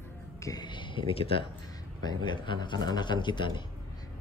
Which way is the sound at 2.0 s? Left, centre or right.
Centre.